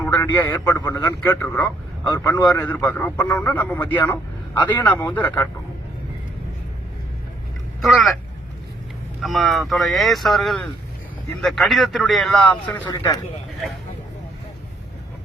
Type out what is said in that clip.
உடனடியாக ஏற்பாடு பண்ணுங்கன்னு கேட்டிருக்கிறோம். அவர் பண்ணுவார்னு எதிர்பார்க்கிறோம். பண்ணோம்னா நம்ம மத்தியானம் அதையும் நாம வந்து ரெக்கார்ட் பண்ணுவோம். தோழர்களே, நம்ம தோழர் ஏஎஸ் அவர்கள் இந்த கடிதத்தினுடைய எல்லா அம்சங்களையும் சொல்லிட்டாரு.